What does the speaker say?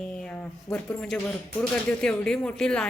भरपूर म्हणजे भरपूर गर्दी होती, एवढी मोठी लाईन.